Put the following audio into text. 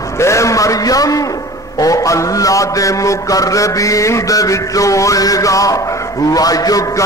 اے مریم، او اللہ دے مقربین دے وچوں ہوئے گا۔